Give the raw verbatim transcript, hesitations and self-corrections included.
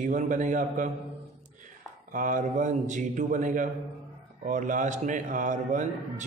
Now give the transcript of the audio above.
One बनेगा आपका, are one ji to बनेगा और लास्ट में are one.